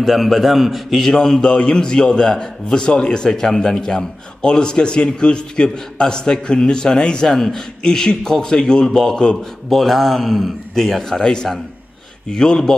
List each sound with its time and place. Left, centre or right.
0.0 s a man's voice: centre
1.5 s a man's voice: centre
9.7 s a man's voice: centre